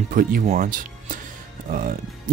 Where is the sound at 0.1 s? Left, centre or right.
Right.